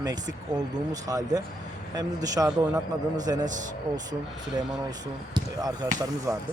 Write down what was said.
Eksik olduğumuz halde hem de dışarıda oynatmadığımız Enes olsun, Süleyman olsun arkadaşlarımız vardı.